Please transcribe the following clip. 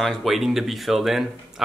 Waiting to be filled in.